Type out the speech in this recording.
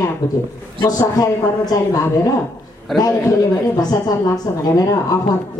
आएको थियो। म सरकारी कर्मचारी भएर बाहिर खेल्यो भने भ्रष्टाचार लाग्छ भनेर अफर।